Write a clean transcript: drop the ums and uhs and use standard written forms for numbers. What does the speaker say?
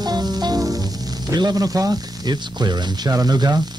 11 o'clock, it's clear in Chattanooga.